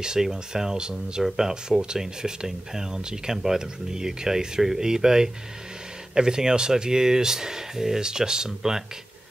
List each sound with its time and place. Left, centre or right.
0.0 s speech: centre